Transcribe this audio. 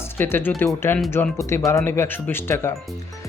বাসটিতে যদি ওঠেন জনপ্রতি ভাড়া নেবে 120 টাকা।